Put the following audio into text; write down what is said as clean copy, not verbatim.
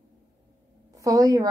Fully